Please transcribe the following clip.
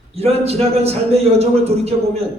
이러한 지나간 삶의 여정을 돌이켜보면.